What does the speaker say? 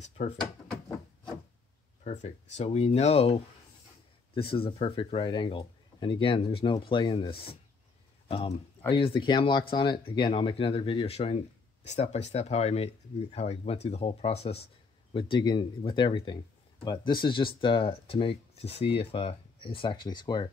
It's perfect. Perfect. So we know this is a perfect right angle. And again, there's no play in this. I use the Camlocks on it. Again, I'll make another video showing step by step how I went through the whole process with digging with everything. But this is just to see if it's actually square.